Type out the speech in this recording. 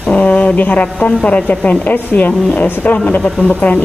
Diharapkan para CPNS yang setelah mendapat pembekalan.